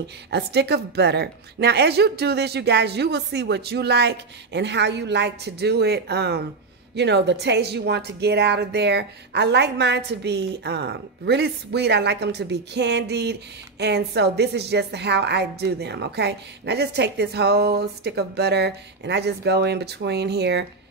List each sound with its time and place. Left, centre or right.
0.3 s a woman's voice: right